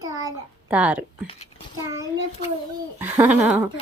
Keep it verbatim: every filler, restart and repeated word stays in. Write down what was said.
താറ് ആണോ?